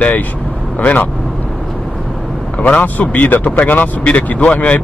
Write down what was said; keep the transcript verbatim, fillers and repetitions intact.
dez. Tá vendo, ó? Agora é uma subida, tô pegando uma subida aqui, duas mil R